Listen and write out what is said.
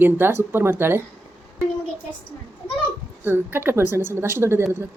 ಅಂತ ಸೂಪರ್ ಮಾಡ್ತಾಳೆ. ನಿಮಗೆ ಟೆಸ್ಟ್ ಮಾಡ್ತಾರೆ. ಕಟ್ ಕಟ್ ಮಾಡಿ ಸಣ್ಣ ಸಣ್ಣದು, ಅಷ್ಟು ದೊಡ್ಡದು ಯಾರ ಹತ್ರ.